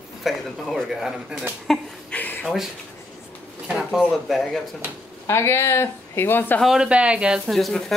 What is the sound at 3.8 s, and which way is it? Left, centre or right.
Speech, centre.